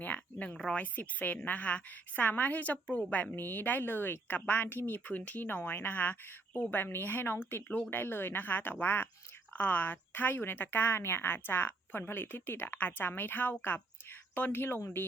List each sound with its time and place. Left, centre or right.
0.0 s a sound: left
0.5 s speech: centre
0.8 s a woman's voice: left
3.3 s a woman's voice: left